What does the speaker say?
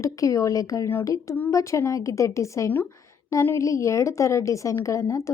ಕಿವಿ ಓಲೆಗಳು ನೋಡಿ, ತುಂಬ ಚೆನ್ನಾಗಿದೆ ಡಿಸೈನು. ನಾನು ಇಲ್ಲಿ ಎರಡು ಥರ ಡಿಸೈನ್ಗಳನ್ನು.